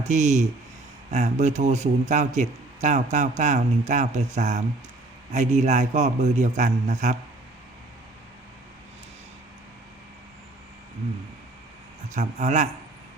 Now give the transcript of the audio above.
ที่ เบอร์โทร 0979991983 ID Line ก็เบอร์เดียวกันนะครับ นะครับเอาละ